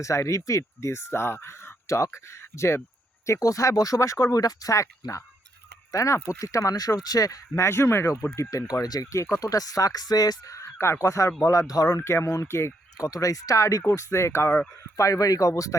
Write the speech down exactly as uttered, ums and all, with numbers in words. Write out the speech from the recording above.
I repeat this talk যে কে কোথায় বসবাস করবে ওটা ফ্যাক্ট না, তাই না? প্রত্যেকটা মানুষের হচ্ছে মেজারমেন্টের উপর ডিপেন্ড করে যে কে কতটা সাকসেস, কার কথা বলার ধরন কেমন, কে কতটা স্টাডি করছে, কার পারিবারিক অবস্থা।